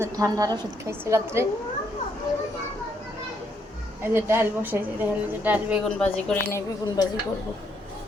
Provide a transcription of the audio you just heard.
ঠান্ডার ওষুধ খাইছি রাত্রে। এই যে ডাল বসাইছি, দেখেন যে ডাল বেগুন ভাজি করে নেই, বেগুন ভাজি করবো।